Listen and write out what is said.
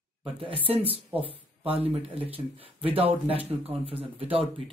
But the essence of parliament election without National Conference and without PDP.